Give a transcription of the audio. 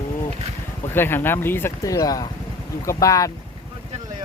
บ่เคยหันน้ำลี้สักเตื้อ อยู่กับบ้าน